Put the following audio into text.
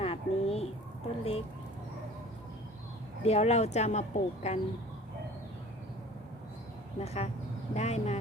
นาดนี้ต้นเล็ก เดี๋ยวเราจะมาปลูกกัน นะคะ ได้มา